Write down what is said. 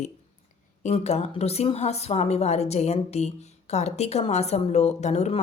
ఇంకా నృసింహస్వామి వారి జయంతి కార్తీక మాసంలో.